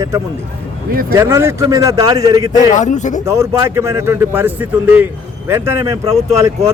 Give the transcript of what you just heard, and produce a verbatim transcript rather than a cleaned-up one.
చట్టం ఉంది. జర్నలిస్టుల మీద దాడి జరిగితే దౌర్భాగ్యమైనటువంటి పరిస్థితి ఉంది. వెంటనే మేము ప్రభుత్వానికి కోర.